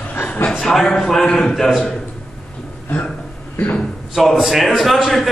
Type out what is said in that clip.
An entire planet of desert. So the sand's not your